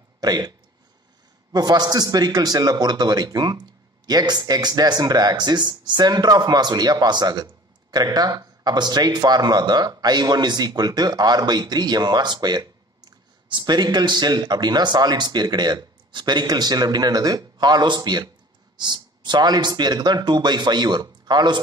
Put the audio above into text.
Right. இப்போ first spherical ஷெல்லை பொறுத்த வரைக்கும் X X டேஷ்ன்ற axis centre of mass வழியா பாஸ் ஆகுது. கரெக்டா? அப்ப ஸ்ட்ரைட் ஃபார்முலா தான் I1 is equal to R by 3 MR square. Spherical shell அப்படின்னா சாலிட் ஸ்பியர் கிடையாது. ஸ்பெரிக்கல் ஷெல் அப்படின்னா என்னது? Hollow sphere. Solid ஸ்பியருக்கு தான் 2/5 வரும். ஹாலோ.